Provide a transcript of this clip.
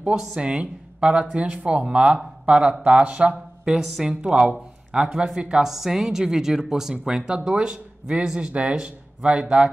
Por 100 para transformar para a taxa percentual. Aqui vai ficar 100 dividido por 52 vezes 10 vai dar.